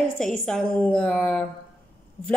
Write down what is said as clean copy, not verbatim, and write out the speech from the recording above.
Sa isang